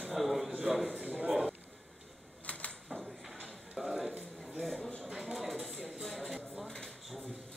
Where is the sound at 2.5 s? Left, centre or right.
Left.